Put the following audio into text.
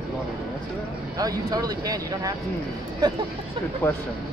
You want me to answer that? Oh, you totally can. You don't have to. That's a good question.